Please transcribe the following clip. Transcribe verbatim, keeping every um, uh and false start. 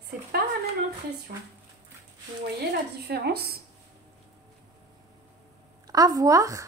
C'est pas la même impression. Vous voyez la différence? À voir.